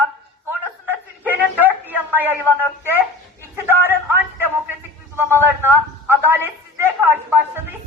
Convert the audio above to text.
Sonrasında Türkiye'nin dört bir yanına yayılan öfke, iktidarın antidemokratik uygulamalarına, adaletsizliğe karşı başladıysa.